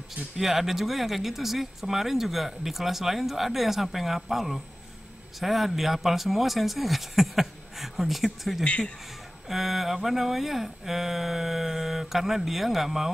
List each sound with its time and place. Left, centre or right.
0.4 s speech: centre
8.6 s a man's voice: left
9.5 s speech: centre